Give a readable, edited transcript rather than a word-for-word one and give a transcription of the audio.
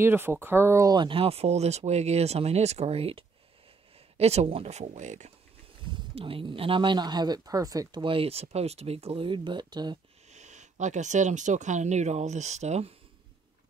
Beautiful curl and how full this wig is. I mean, it's great. It's a wonderful wig. I mean, and I may not have it perfect the way it's supposed to be glued, but like I said, I'm still kind of new to all this stuff.